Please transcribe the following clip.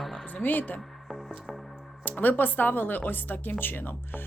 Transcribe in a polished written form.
Розумієте? Ви поставили ось таким чином.